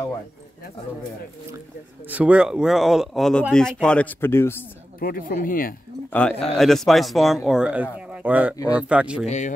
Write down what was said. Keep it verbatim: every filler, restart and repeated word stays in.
One, aloe vera. So where where are all, all of these products produced? Produced from here. Uh, at a spice farm or a, or or a factory?